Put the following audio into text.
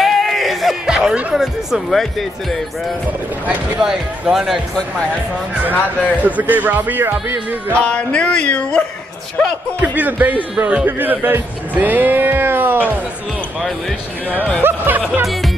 Oh, we gonna do some leg day today, bro. I keep like going to click my headphones. They're not there. It's okay, bro. I'll be your music. I knew you were in trouble. You could be the bass, bro. You could be the bass. Damn. That's a little violation, you know?